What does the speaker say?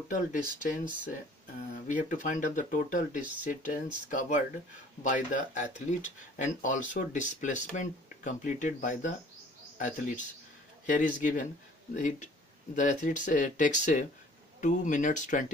Total distance, we have to find out the total distance covered by the athlete and also displacement completed by the athletes. Here is given it, the athletes takes 2 minutes 20.